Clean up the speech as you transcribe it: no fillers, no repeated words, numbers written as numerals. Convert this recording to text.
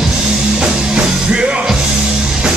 Yeah.